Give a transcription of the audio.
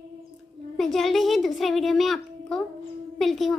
मैं जल्द ही दूसरे वीडियो में आपको मिलती हूँ।